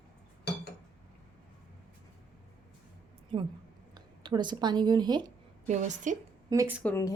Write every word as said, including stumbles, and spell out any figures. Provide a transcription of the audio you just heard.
थोडंसं पाणी घेऊन हे व्यवस्थित मिक्स करून घ्या.